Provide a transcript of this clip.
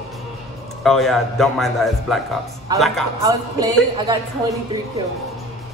Oh yeah, don't mind that. It's Black Ops. Black Ops. I was playing. I got 23 kills.